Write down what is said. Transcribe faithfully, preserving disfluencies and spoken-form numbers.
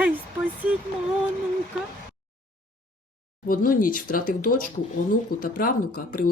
Спасіть мого онука. В одну ніч втратив дочку, онуку та правнука при.